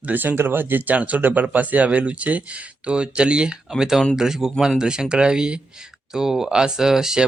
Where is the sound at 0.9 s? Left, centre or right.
Right.